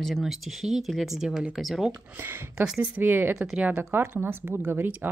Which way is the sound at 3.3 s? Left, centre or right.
Centre.